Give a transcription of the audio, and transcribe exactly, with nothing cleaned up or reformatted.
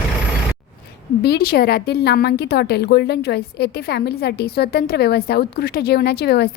बीड शहरातील नामांकित hotel golden choice येथे फॅमिलीसाठी स्वतंत्र व्यवस्था, उत्कृष्ट जेवणाची व्यवस्था.